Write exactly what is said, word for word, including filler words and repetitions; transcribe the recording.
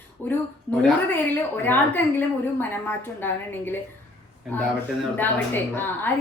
ഒരു നൂറ് പേരിൽ ഒരാൾക്കെങ്കിലും ഒരു മനംമാറ്റം ഉണ്ടാകണമെങ്കിൽ ഉണ്ടാവട്ടെ എന്ന് ഉണ്ടാവട്ടെ. ആ ആ.